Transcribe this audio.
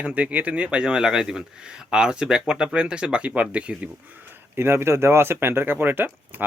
এখান থেকে কেটে নিয়ে পায়জামায় লাগাই দিবেন। আর হচ্ছে ব্যাক পার্টটা প্লেন থাকছে, বাকি পার্ট দেখিয়ে দিব। ইনার ভিতরে দেওয়া আছে প্যান্টের কাপড় এটা।